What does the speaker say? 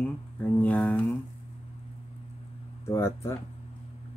Kanyang ito ata.